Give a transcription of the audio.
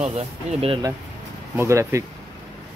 Nini berai le. Mo graphic.